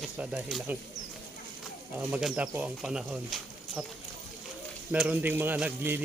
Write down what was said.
Sa dahil lang maganda po ang panahon. At meron ding mga naglili.